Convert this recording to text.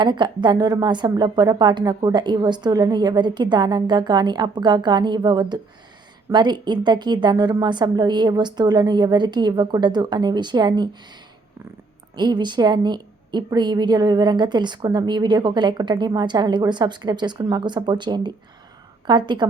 కనుక ధనుర్మాసంలో పొరపాటున కూడా ఈ వస్తువులను ఎవరికి దానంగా కానీ అప్పుగా కానీ ఇవ్వవద్దు. మరి ఇంతకీ ధనుర్మాసంలో ఏ వస్తువులను ఎవరికి ఇవ్వకూడదు అనే విషయాన్ని ఇప్పుడు ఈ వీడియోలో వివరంగా తెలుసుకుందాం. ఈ వీడియోకి ఒక లైక్ కొట్టండి, మా ఛానల్ని కూడా సబ్స్క్రైబ్ చేసుకుని మాకు సపోర్ట్ చేయండి. కార్తీక.